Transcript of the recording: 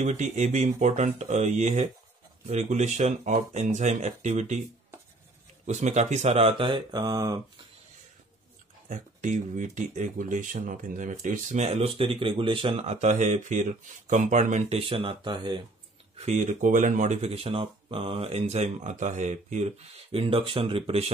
Activity ये भी important ये है, regulation of enzyme activity, उसमें काफी सारा आता है। Activity regulation of enzyme activity, इसमें एलोस्टेरिक रेगुलेशन आता है, फिर कंपार्टमेंटेशन आता है, फिर covalent modification of enzyme आता है, फिर इंडक्शन रिप्रेशन।